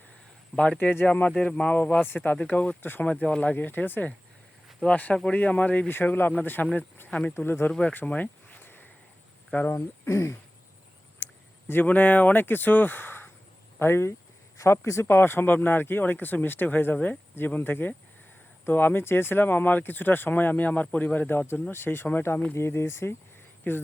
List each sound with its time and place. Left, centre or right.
0.5 s speech: centre
0.8 s speech: left
1.3 s speech: centre
2.4 s speech: centre
2.8 s speech: left
5.9 s speech: left
7.1 s speech: centre
7.3 s speech: left
7.7 s speech: centre
8.0 s a sound: left
9.6 s speech: left
11.7 s speech: left